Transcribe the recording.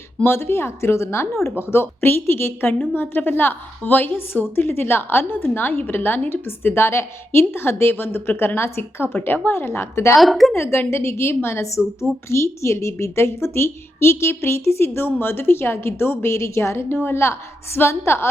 ಮದುವೆ ಆಗ್ತಿರೋದನ್ನ ನೋಡಬಹುದು. ಪ್ರೀತಿಗೆ ಕಣ್ಣು ಮಾತ್ರವಲ್ಲ, ವಯಸ್ಸು ತಿಳಿದಿಲ್ಲ ಅನ್ನೋದನ್ನ ಇವರೆಲ್ಲ ನಿರೂಪಿಸುತ್ತಿದ್ದಾರೆ. ಇಂತಹದ್ದೇ ಒಂದು ಪ್ರಕರಣ ಸಿಕ್ಕಾಪಟ್ಟೆ ವೈರಲ್ ಆಗ್ತಿದೆ. ಅಕ್ಕನ ಗಂಡನಿಗೆ ಮನಸೋತು ಪ್ರೀತಿಯಲ್ಲಿ ಬಿದ್ದ ಯುವತಿ. ಈಕೆ ಪ್ರೀತಿಸಿದ್ದು, ಮದುವೆಯಾಗಿದ್ದು ಬೇರೆ ಯಾರನ್ನೂ ಅಲ್ಲ, ಸ್ವಂತ.